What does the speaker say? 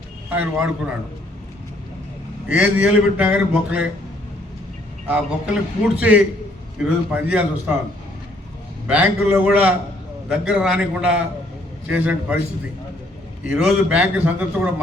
ఆయన వాడుకున్నాడు. ఏది ఏలు పెట్టినా కానీ బొక్కలే. ఆ బొక్కల్ని పూడ్చి ఈరోజు పనిచేయాల్సి వస్తా ఉంది. బ్యాంకుల్లో కూడా దగ్గర రానికుండా చేసిన పరిస్థితి. ఈరోజు బ్యాంకు సంతృప్తి కూడా.